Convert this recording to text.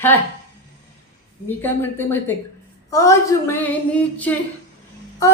हाय, मी काय म्हणते माहितीये का? आज मैं नीचे.